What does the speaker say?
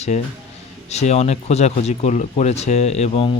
সে অনেক খোঁজাখুঁজি করেছে এবং।